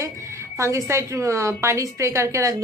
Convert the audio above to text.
Fungicide पानी spray करके रख।